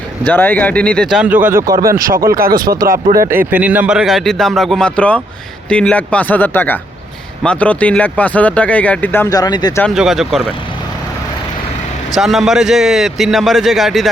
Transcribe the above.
যারা এই গাড়িটি নিতে চান যোগাযোগ করবেন। সকল কাগজপত্র up to date. এই ফেনীর নাম্বারের গাড়িটির দাম রাখবো মাত্র 3,05,000 টাকা। মাত্র 3,05,000 টাকা এই গাড়িটির দাম। যারা নিতে চান যোগাযোগ করবেন। 4 নম্বরে যে 3 নম্বরে যে গাড়িটি।